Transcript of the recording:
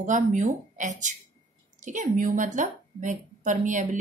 होगा mu H, ठीक है। म्यू मतलब परमिएबिलिटी।